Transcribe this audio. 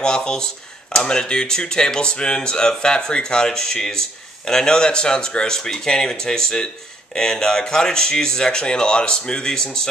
Waffles. I'm going to do 2 tablespoons of fat-free cottage cheese. And I know that sounds gross, but you can't even taste it. And cottage cheese is actually in a lot of smoothies.